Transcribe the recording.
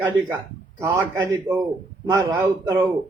కలిక కాకలితో మరౌత్రౌ.